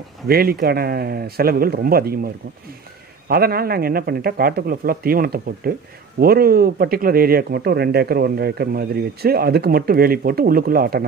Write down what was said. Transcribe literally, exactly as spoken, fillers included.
வேலிக்கான செலவுகள் ரொம்ப அதிகமாக இருக்கும். அதனால் நாங்கள் என்ன பண்ணிட்டோம், காட்டுக்குள்ளே ஃபுல்லாக தீவனத்தை போட்டு ஒரு பர்டிகுலர் ஏரியாவுக்கு மட்டும் ரெண்டு ஏக்கர் ஒன்றரை ஏக்கர் மாதிரி வச்சு அதுக்கு மட்டும் வேலி போட்டு உள்ளுக்குள்ளே ஆட்டை.